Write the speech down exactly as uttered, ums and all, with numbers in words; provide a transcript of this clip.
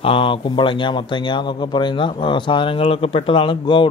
കുമ്പളങ്ങ, മത്തങ്ങ എന്നൊക്കെ പറയുന്ന സാധനങ്ങളിലൊക്കെ പെട്ടതാണ് ഗോർഡ്.